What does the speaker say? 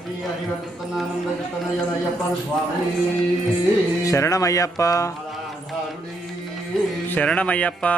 హరిహరనానంద స్వామి శరణమయ్యప్ప, శరణమయ్యప్ప.